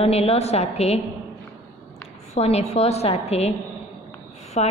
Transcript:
ને લ સાથે, ફને ફ સાથે.